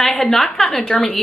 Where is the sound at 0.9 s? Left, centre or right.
Left.